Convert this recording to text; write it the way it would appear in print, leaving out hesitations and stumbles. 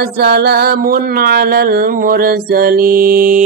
Salamun alal mursalin.